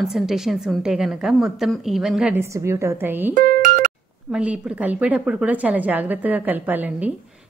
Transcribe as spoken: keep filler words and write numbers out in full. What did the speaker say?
Concentrations ఉంటే కనుక మొత్తం ఈవెన్గా డిస్ట్రిబ్యూట్ అవుతాయి. మళ్ళీ ఇప్పుడు కలిపేటప్పుడు కూడా చాలా జాగ్రత్తగా కలపాలండి.